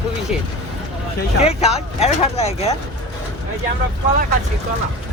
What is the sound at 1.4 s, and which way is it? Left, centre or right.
Speech, centre.